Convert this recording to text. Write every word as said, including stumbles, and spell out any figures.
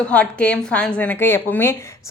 Heart K M fans எனக்கு எப்போவுமே.